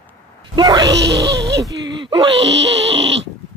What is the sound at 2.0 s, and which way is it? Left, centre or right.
Wail, centre.